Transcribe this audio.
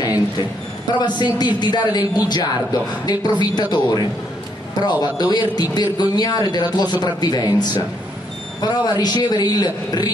Prova a sentirti dare del bugiardo, del profittatore. Prova a doverti vergognare della tua sopravvivenza. Prova a ricevere il